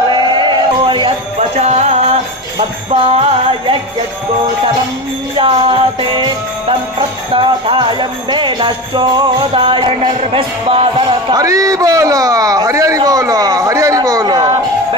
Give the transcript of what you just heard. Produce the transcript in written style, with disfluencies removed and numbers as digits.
Hari bol, Hari Hari bol, Hari Hari bol.